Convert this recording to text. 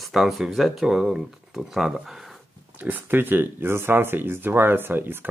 Станцию взять его тут надо. И смотрите, и засранцы издеваются из.